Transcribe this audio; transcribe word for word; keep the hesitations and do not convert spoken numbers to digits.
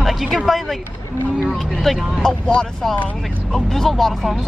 Like you can find like mm, like a lot of songs. Like oh, there's a lot of songs.